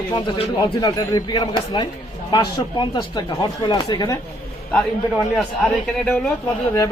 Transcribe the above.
50 টাকা অরিজিনাল, রেপ্লিকার আমার কাছে নাই। 550 টাকা হট আছে এখানে, আর ইনভার্টার ওয়ানলি আছে। আর এখানে এটা হলো তোমাদের।